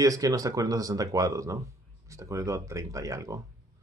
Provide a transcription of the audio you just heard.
Es que no está corriendo a 60 cuadros, ¿no? Está corriendo a 30 y algo.